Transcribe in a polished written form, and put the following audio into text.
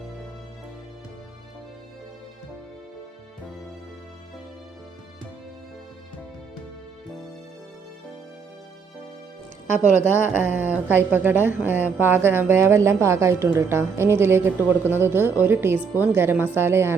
അപ്പോൾ ഇതാ കയ്പ്പക്കയുടെ വേവെല്ലാം പാകമായിട്ടുണ്ട് കേട്ടോ. ഇനി ഇതിലേക്ക് ഇട്ട് കൊടുക്കുന്നത് ഇത് 1 ടീസ്പൂൺ ഗരം മസാലയാണ്.